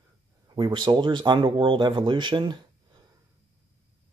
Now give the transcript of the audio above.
We Were Soldiers, Underworld Evolution.